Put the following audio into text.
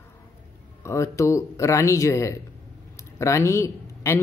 तो रानी जो है, रानी एन।